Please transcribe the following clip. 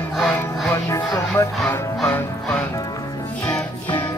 One, one, you're so much fun, fun, fun.